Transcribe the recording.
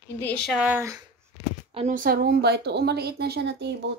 Hindi siya, ano sa room ba? Ito, oh, maliit na siya na table.